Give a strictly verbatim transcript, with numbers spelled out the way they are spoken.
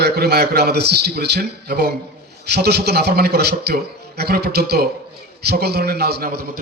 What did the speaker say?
দয়া করে মায়া করে আমাদের সৃষ্টি করেছেন এবং শত শত নাফরমানি করা সত্ত্বেও এখনো পর্যন্ত সকল ধরনের নাজ আমাদের মধ্যে।